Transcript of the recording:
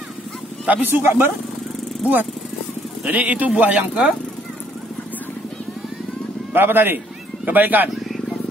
Tapi suka berbuat. Jadi itu buah yang ke berapa tadi? Kebaikan.